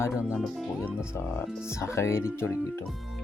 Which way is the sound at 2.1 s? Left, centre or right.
Left.